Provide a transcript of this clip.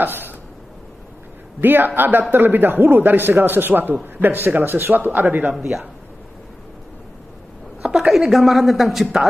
Dia ada terlebih dahulu dari segala sesuatu, dan segala sesuatu ada di dalam Dia. Apakah ini gambaran tentang ciptaan?